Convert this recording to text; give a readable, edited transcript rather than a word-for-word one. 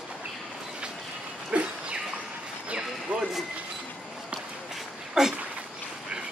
Goli.